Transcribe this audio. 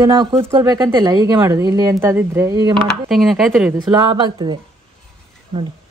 ನಾವು ಕೂತ್ಕೊಳ್ಬೇಕಂತಿಲ್ಲ, ಹೀಗೆ ಮಾಡೋದು. ಇಲ್ಲಿ ಎಂತಾದಿದ್ರೆ ಹೀಗೆ ಮಾಡೋದು, ತೆಂಗಿನಕಾಯಿ ತುರಿಯೋದು ಸುಲಭ ಆಗ್ತದೆ ನೋಡಿ.